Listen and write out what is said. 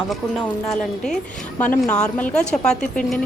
అవ్వకుండా ఉండాలంటే మనం నార్మల్గా చపాతీ పిండిని